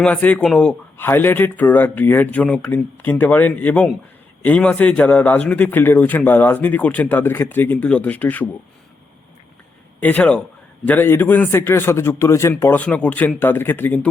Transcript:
মাসে কোনো highlighted product গৃহের জন্য কিনতে পারেন এবং এই মাসে যারা রাজনৈতিক ফিল্ডে রয়েছেন বা রাজনীতি করছেন তাদের ক্ষেত্রে কিন্তু যথেষ্টই শুভ। এছাড়াও যারা এডুকেশন সেক্টরের সাথে যুক্ত রয়েছেন, পড়াশোনা করছেন, তাদের ক্ষেত্রে কিন্তু।